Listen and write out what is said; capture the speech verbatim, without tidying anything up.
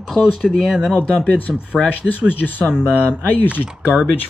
Close to the end, then I'll dump in some fresh. This was just some, um, I used just garbage.